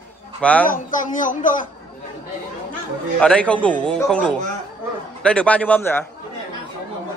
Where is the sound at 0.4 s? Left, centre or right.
Centre.